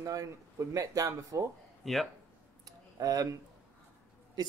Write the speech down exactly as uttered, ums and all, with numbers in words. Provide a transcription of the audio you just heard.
Known, we've met Dan before. Yep. Um, this